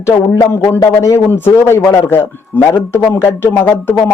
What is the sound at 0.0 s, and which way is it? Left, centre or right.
A man's voice, left.